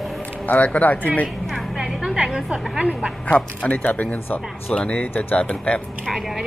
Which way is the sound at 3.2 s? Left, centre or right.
Left.